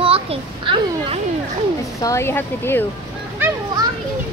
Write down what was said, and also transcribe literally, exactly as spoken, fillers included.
Walking. This is all you have to do. I'm walking.